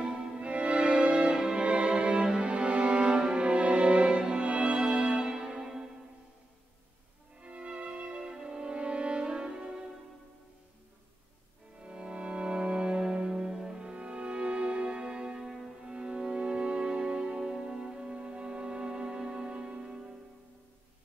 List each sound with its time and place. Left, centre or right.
0.4 s music: right; by 5.9 s centre
7.4 s music: right
8.2 s music: centre
11.8 s music: right